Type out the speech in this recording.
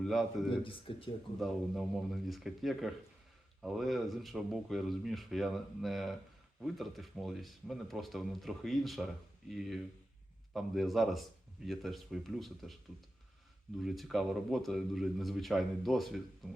Гуляти На дискотеку. Да, на умовних дискотеках. Але з іншого боку, я розумію, що я не витратив молодість, в мене просто вона трохи інша. І там, де я зараз, є теж свої плюси, теж тут дуже цікава робота, дуже незвичайний досвід. Тому